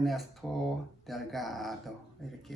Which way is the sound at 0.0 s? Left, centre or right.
Centre.